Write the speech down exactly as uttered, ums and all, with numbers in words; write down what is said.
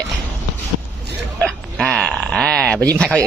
อ่าอ่าไปยิ้มให้เขา